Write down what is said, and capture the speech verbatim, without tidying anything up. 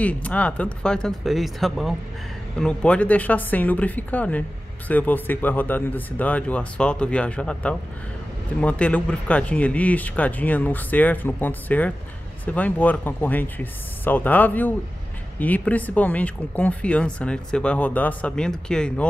Ah, tanto faz, tanto fez, tá bom. Não pode deixar sem lubrificar, né? Você, você que vai rodar dentro da cidade, o asfalto, viajar e tal. Você manter lubrificadinha ali, esticadinha no certo, no ponto certo. Você vai embora com a corrente saudável e principalmente com confiança, né? Que você vai rodar sabendo que aí,